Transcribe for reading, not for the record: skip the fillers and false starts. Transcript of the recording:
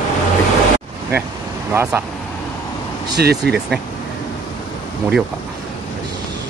ね、朝7時過ぎですね。盛岡。よし。